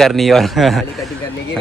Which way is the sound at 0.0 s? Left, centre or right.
Centre.